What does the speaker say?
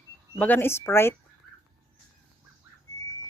Bagan Sprite.